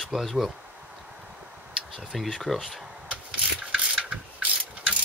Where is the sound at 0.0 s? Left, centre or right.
Centre.